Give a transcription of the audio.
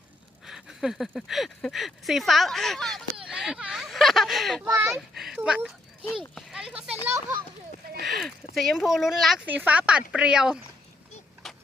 สีฟ้า One, two, three. ตอนนี้เขาเป็นโรคหอบหืดไปแล้ว สีชมพูลุ้นรัก สีฟ้าปัดเปรียว